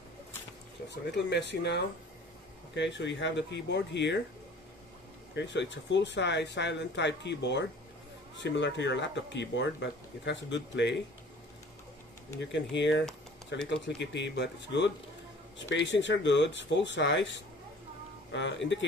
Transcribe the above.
So it's a little messy now. Okay, so you have the keyboard here. Okay, so it's a full-size Silentype keyboard, similar to your laptop keyboard, but it has a good play. And you can hear it's a little clickety, but it's good. Spacings are good, it's full size.